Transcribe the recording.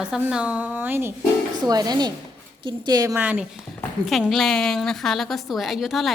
ซ้ำน้อยนี่ สวยนะนี่ กินเจมานี่ แข็งแรงนะคะ แล้วก็สวยอายุเท่าไหร่